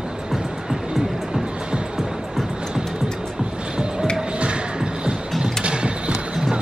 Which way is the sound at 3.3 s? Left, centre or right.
Right.